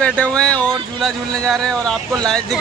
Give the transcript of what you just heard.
बैठे हुए हैं और झूला झूलने जा रहे हैं और आपको लाइव।